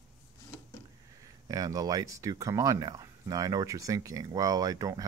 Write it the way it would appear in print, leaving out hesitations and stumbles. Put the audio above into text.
And the lights do come on now. Now I know what you're thinking. Well, I don't